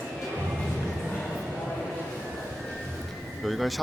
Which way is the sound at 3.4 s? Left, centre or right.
Centre.